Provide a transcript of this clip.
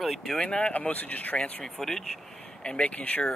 Really doing that. I'm mostly just transferring footage and making sure.